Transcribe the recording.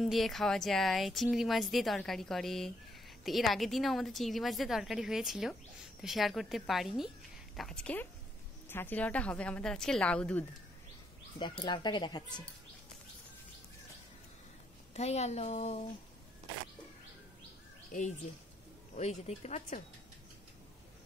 দিয়ে খাওয়া যায়, চিংড়ি মাছ দিয়ে তরকারি করে। তো এর আগের দিনও আমাদের চিংড়ি মাছ দিয়ে তরকারি হয়েছিল, তো শেয়ার করতে পারিনি। তো আজকে ছাঁচি লাউটা হবে আমাদের আজকে লাউ দুধ। দেখো লাউটাকে দেখাচ্ছি, কোথায় গেল, এই যে ওই যে দেখতে পাচ্ছ।